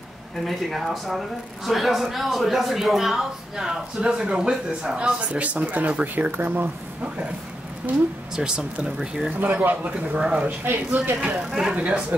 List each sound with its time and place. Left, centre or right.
0.5 s a man's voice: centre; by 7.1 s right
8.4 s a man's voice: centre
9.4 s a man's voice: right
10.1 s a man's voice: centre
10.6 s speech: right
11.7 s a man's voice: right